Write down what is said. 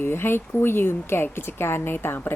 ให้กู้ยืมแก่กิจการในต่างประ